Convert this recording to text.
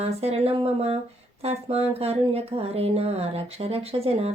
శరణం మమ తస్మాం కారుణ్యకారేణ రక్ష రక్ష జనార్దన.